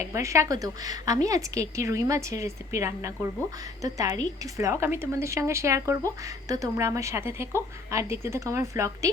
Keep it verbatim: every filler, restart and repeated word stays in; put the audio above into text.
একবার স্বাগত। আমি আজকে একটি রুই মাছের রেসিপি রান্না করব, তো তারই একটি ভ্লগ আমি তোমাদের সঙ্গে শেয়ার করব। তো তোমরা আমার সাথে থেকো আর দেখতে থাকো আমার ভ্লগটি।